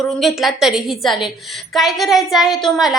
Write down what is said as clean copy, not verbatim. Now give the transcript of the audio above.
करून घेतला तरीही चालेल. काय करायचं आहे तुम्हाला?